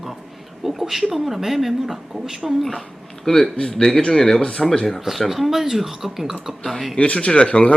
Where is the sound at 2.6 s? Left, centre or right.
Centre; by 4.6 s left.